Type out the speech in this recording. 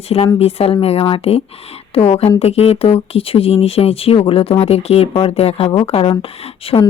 ছিলাম বিশাল মেগামার্টে, তো ওখান থেকে তো কিছু জিনিস এনেছি, ওগুলো তোমাদেরকে এরপর দেখাবো, কারণ সন্ধ্যা।